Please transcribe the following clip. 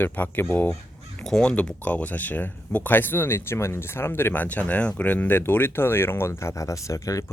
밖에 뭐 공원도 못 가고 사실 뭐 갈 수는 있지만 이제 사람들이 많잖아요. 그랬는데 놀이터나 이런 거는 다 닫았어요.